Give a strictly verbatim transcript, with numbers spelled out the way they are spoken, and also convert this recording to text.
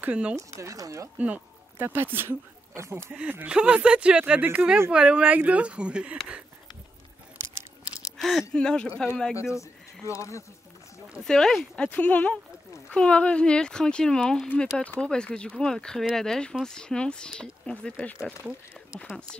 Que non. Si je t'invite, on y va? Non, t'as pas de sous. Comment ça, tu vas être à découvert pour aller au McDo? Non, je vais pas au McDo. Tu peux revenir sur cette décision. C'est vrai, à tout moment. On va revenir tranquillement, mais pas trop, parce que du coup on va crever la dalle, je pense, sinon si on se dépêche pas trop. Enfin, si.